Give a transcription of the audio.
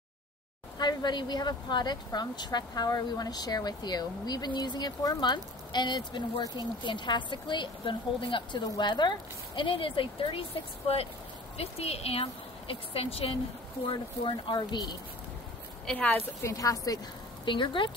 Hi everybody, we have a product from TrekPower we want to share with you. We've been using it for a month and it's been working fantastically. It's been holding up to the weather, and it is a 36-foot, 50 amp extension cord for an RV. It has fantastic finger grips.